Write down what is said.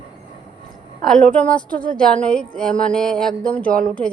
আর লোটে মাছটা তো জানোই, মানে একদম জল উঠে।